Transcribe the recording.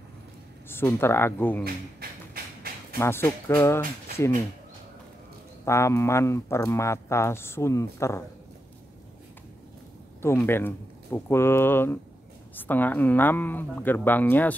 Sunter Agung. Masuk ke sini, Taman Permata Sunter. Tumben pukul 5:30 gerbangnya.